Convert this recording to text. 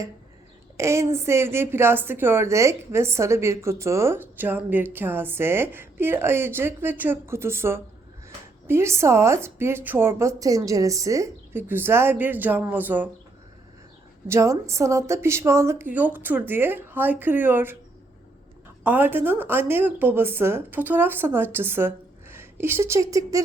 En sevdiği plastik ördek ve sarı bir kutu, cam bir kase, bir ayıcık ve çöp kutusu. Bir saat, bir çorba tenceresi ve güzel bir cam vazo. Can, sanatta pişmanlık yoktur diye haykırıyor. Arda'nın anne ve babası fotoğraf sanatçısı. İşte çektikleri.